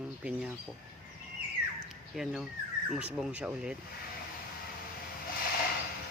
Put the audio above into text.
Pinya ko. Yan o, musbong siya ulit.